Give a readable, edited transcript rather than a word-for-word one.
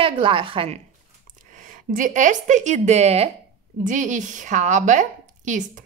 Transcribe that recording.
Vergleichen. Die erste Idee, die ich habe, ist: